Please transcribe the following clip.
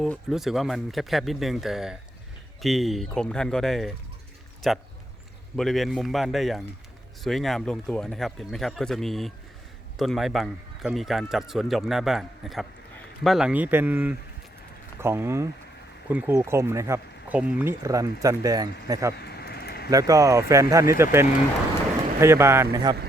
รู้สึกว่ามันแคบๆนิดนึงแต่ พี่คมท่านก็ได้ จัด บริเวณมุมบ้านได้อย่างสวยงามลงตัวนะครับ เห็นไหมครับก็จะมี ต้นไม้บังก็มีการจัดสวนหย่อมหน้าบ้านนะครับ บ้านหลังนี้เป็น ของ คุณครูคมนะครับ คมนิรันดร์จันแดงนะครับ แล้วก็แฟนท่านนี้จะเป็น พยาบาลนะครับ